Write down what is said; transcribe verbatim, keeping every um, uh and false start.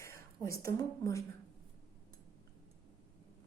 Ось тому можна.